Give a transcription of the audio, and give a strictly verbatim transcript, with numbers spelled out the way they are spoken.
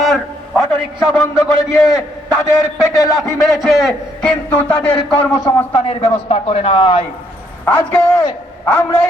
Autorickshaw বন্ধ করে দিয়ে তাদের পেটে লাথি মেরেছে, কিন্তু তাদের কর্মসংস্থানের ব্যবস্থা করে নাই। আজকে আমরা।